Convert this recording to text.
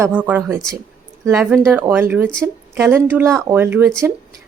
ব্যবহার করা হয়েছে। ল্যাভেন্ডার অয়েল রয়েছে, ক্যালেন্ডুলা অয়েল রয়েছে।